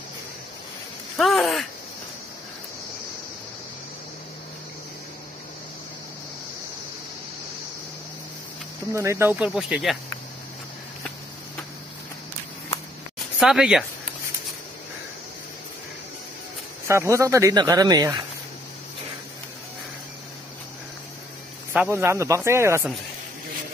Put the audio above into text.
तुम दोनों इतना ऊपर पहुंच गए क्या? सांप है क्या? सांप हो सकता है, इतना गर्म है यार। सांप हम तो भाग जाएगा कसम से।